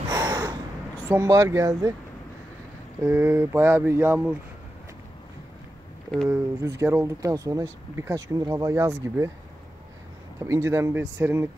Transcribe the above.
Sonbahar geldi. Bayağı bir yağmur, rüzgar olduktan sonra birkaç gündür hava yaz gibi. Tabii inceden bir serinlik.